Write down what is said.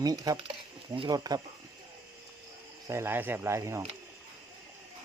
มิครับผงชูรสครับ ใส่หลายแสบหลายพี่น้อง